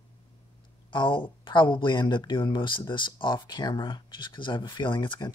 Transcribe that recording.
I'll probably end up doing most of this off camera just because I have a feeling it's going to